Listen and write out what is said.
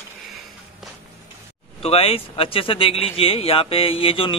तो गाइस अच्छे से देख लीजिए, यहाँ पे ये जो